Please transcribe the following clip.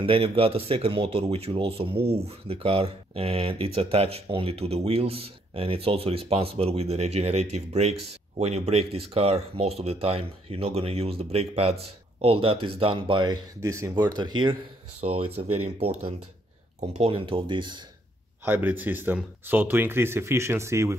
And then you've got a second motor which will also move the car, and it's attached only to the wheels, and it's also responsible with the regenerative brakes. When you brake this car, most of the time you're not going to use the brake pads. All that is done by this inverter here, so it's a very important component of this hybrid system. So to increase efficiency, we've